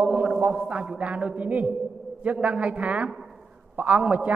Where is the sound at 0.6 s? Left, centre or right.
Right.